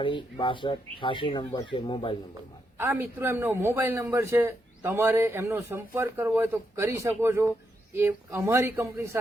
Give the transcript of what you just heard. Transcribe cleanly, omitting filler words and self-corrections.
6286 number છે mobile number મારો. આ મિત્રો એમનો મોબાઈલ નંબર છે. તમારે એમનો સંપર્ક કરવો હોય તો કરી શકો છો. એ અમારી કંપની સાથે.